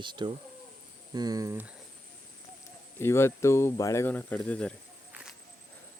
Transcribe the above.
ಇಷ್ಟು. ಇವತ್ತು ಬಾಳೆಗೊನೆ ಕಡ್ದಿದ್ದಾರೆ.